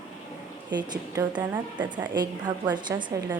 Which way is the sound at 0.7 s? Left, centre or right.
Centre.